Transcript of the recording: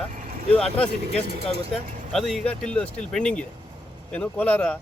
ಇದು atrocity case book ಆಗುತ್ತೆ. ಅದು ಈಗ ಸ್ಟಿಲ್ ಪೆಂಡಿಂಗ್ ಇದೆ. ಏನು ಕೋಲಾರ.